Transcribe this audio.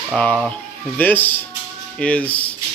This is